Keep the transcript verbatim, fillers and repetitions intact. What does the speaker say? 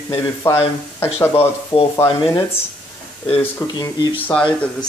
Maybe five, actually about four or five minutes is cooking each side at the